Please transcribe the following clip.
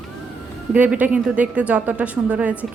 গ্রেভিটা কিন্তু দেখতে যতটা সুন্দর হয়েছে।